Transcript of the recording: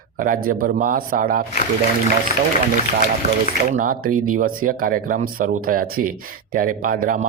રાજ્યભરમાં શાળા કેળવણી મહોત્સવ અને શાળા પ્રવેશોત્સવના ત્રિદિવસીય કાર્યક્રમ શરૂ થયા છે, ત્યારે પાદરામાં.